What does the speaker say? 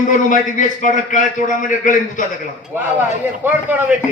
दोनों माहिती वेच पाडा काळे तोडा म्हणजे गळे मुता दकला। वा, वा, ये कोण तोडा बेटी?